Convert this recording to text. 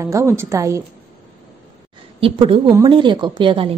ఉంచుతాయి. ఇప్పుడు ఉమ్మనీరు యొక్క ఉపయోగాలు.